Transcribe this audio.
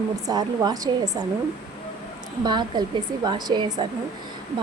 3 సార్లు వాష్ చేసేసాను. బాగా కలిపేసి వాష్ చేసేసాను.